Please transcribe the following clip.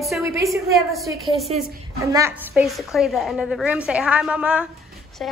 So we basically have our suitcases, and that's basically the end of the room. Say hi, Mama. Say